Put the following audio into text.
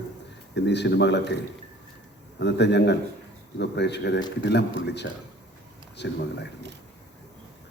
എന്നീ സിനിമകളൊക്കെ അന്നത്തെ ഞങ്ങൾ യുവപ്രേക്ഷകരെ കിടിലം കൊള്ളിച്ച സിനിമകളായിരുന്നു.